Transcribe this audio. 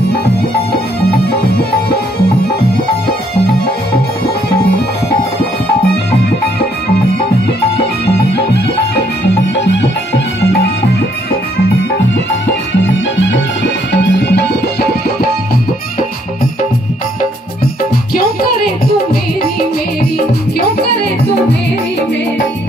क्यों करे तू मेरी मेरी, क्यों करे तू मेरी मेरी।